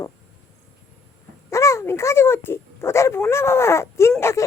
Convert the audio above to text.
দাঁড়া, আমি কাজ করছি। তোদের বোনা বাবা তিনটাকে।